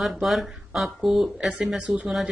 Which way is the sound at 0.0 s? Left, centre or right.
Centre.